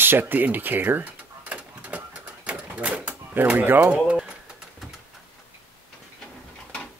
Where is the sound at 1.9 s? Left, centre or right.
Right.